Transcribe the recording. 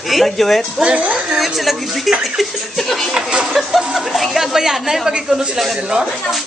Nag-duet? Oo, duet sila gid. Gagbayanay pag ikuno sila nga duwa.